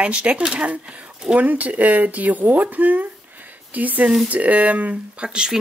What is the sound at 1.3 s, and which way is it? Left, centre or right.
Speech, right.